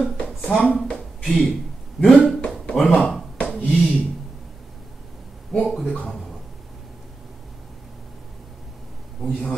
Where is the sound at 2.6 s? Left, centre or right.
Centre.